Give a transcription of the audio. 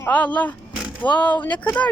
Allah. Wow, ne kadar